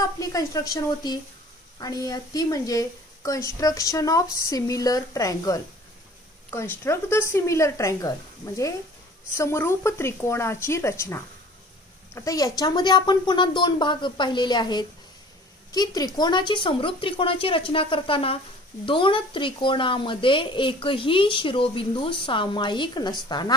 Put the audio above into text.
आपली कन्स्ट्रक्शन होती आणि ती म्हणजे construction of similar triangle. Construct the similar triangle म्हणजे समरूप त्रिकोणाची रचना. आता याच्यामध्ये आपण पुन्हा दोन भाग पाहिलेले आहेत की समरूप त्रिकोणाची रचना करताना दोन त्रिकोणामध्ये एकही शिरोबिंदू सामायिक नसताना.